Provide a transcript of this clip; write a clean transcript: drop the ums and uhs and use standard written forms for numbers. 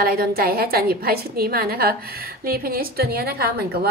อะไรดลใจให้อาจารย์หยิบไพ่ชุดนี้มานะคะ Replenish ตัวนี้นะคะ เหมือนกับว่า